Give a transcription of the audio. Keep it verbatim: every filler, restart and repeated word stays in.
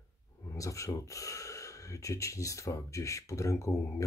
Zawsze od dzieciństwa gdzieś pod ręką.